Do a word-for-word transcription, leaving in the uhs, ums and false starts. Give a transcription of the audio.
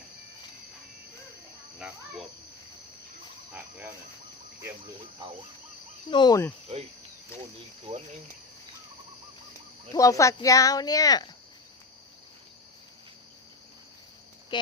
หนักบวบ หักแล้วเนี่ยเตรียมเลยเผา นู่น เฮ้ยนู่นอีกสวนเอง ถั่วฝักยาวเนี่ย